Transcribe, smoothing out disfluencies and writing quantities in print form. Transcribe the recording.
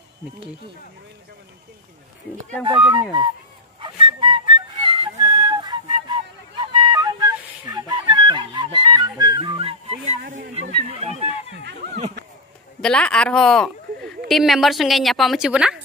ᱫᱮᱞᱟ ᱟᱨᱦᱚᱸ team member ᱥᱚᱸᱜᱮ ᱧᱟᱯᱟᱢ ᱦᱚᱪᱚ ᱵᱚᱱᱟ᱾